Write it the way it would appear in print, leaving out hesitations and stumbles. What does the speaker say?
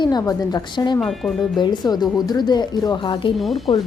ನಾವು ಅದನ್ನು ರಕ್ಷಣೆ ಮಾಡಿಕೊಂಡು ಬೆಳೆಸೋದು, ಉದುರದೆ ಇರೋ ಹಾಗೆ ನೋಡ್ಕೊಳ್ಬೇಕು.